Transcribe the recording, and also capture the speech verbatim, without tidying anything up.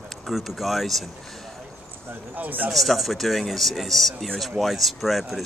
group of guys, and, and the stuff we're doing is, is you know is widespread, but it's